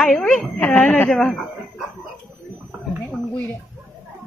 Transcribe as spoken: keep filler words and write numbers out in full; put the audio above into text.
Ay, uy. Ano siya ba? Ay, unggoy.